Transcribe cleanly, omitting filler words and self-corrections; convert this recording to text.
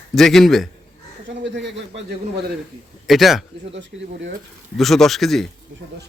যে কিনবে? 95 থেকে 1 লাখ 5 যে কোনো বাজারে বিক্রি। এটা? 210 KG body weight. 210 KG. 210।